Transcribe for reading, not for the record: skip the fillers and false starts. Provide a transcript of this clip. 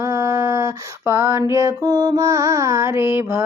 పాండ్యకుమారి.